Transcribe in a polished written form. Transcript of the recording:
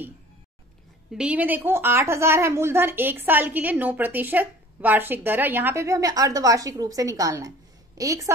D में देखो 8,000 है मूलधन, एक साल के लिए 9% वार्षिक दर है। यहाँ पे भी हमें अर्धवार्षिक रूप से निकालना है। एक साल।